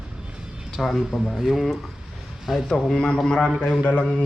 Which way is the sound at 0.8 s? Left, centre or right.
Centre.